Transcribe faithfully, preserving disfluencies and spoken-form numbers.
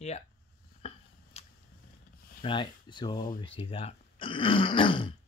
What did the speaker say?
Yeah. Right, so obviously that.